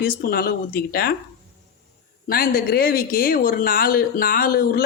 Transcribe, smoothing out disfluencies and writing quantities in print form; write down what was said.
Teaspoon அளவு ஊற்றிக்கிட்டேன். நான் இந்த கிரேவிக்கு ஒரு நாலு உருளை.